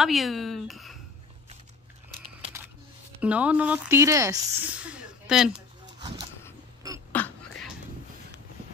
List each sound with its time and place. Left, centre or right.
0.0 s speech: centre
3.2 s speech: centre
5.9 s bird: centre
7.1 s a sound: centre